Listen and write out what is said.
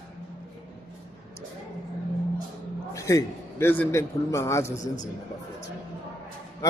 Hey, lezi zinto engikhuluma ngazo zinzima bafethu.